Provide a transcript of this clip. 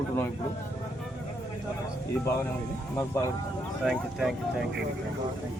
ఉంటున్నాం ఇప్పుడు. ఇది బాగానే ఉంది మాకు, బాగా. Thank you, thank you, thank you.